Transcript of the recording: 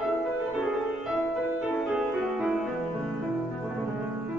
(no speech)